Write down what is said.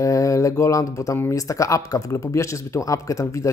Legoland, bo tam jest taka apka, w ogóle pobierzcie sobie tą apkę, tam widać.